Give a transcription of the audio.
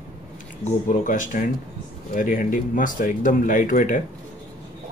GoPro का stand very handy, मस्त है, एकदम लाइट वेट है।